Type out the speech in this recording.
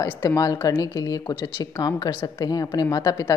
इस्तेमाल करने के लिए कुछ अच्छे काम कर सकते हैं। अपने माता पिता।